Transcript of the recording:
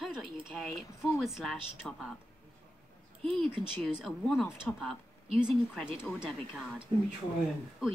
.co.uk/topup. Here you can choose a one-off top-up using a credit or debit card. Let me try and... Or